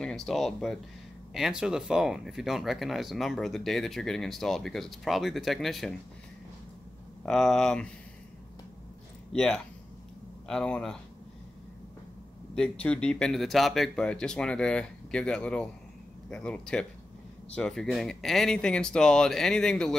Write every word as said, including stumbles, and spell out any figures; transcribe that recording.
Installed, but answer the phone if you don't recognize the number the day that you're getting installed, because it's probably the technician. Um, yeah, I don't wanna dig too deep into the topic, but just wanted to give that little that little tip. So if you're getting anything installed, anything delivered,